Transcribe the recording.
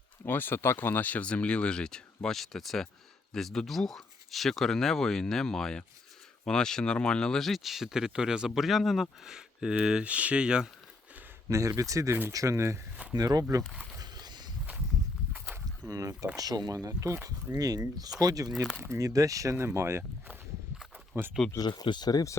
Ось отак вона ще в землі лежить. Бачите, це десь до 2, ще кореневої немає. Вона ще нормально лежить, ще територія забур'янена. Ще я не гербіцидів, нічого не роблю. Так, що в мене тут? Ні, сходів ніде ще немає. Ось тут вже хтось рився.